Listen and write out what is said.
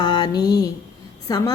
కానీ.